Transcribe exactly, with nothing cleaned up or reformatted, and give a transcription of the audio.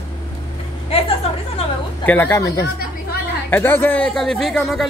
Esta sonrisa no me gusta. Que la cambie entonces. Entonces, ¿califica o no califica?